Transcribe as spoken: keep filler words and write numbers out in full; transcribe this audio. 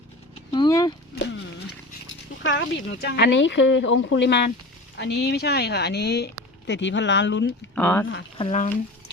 เนี่ย อืมลูกค้าก็บีบหนูจัง อันนี้คือองคุลิมาน อันนี้ไม่ใช่ค่ะ อันนี้เศรษฐีพันล้านลุ้น อ๋อ ลุ้นค่ะ พันล้าน